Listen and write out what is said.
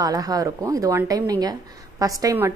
அழகாக இருக்கும். இது ஒன் டைம் நீங்கள் ஃபஸ்ட் டைம் மட்டும்.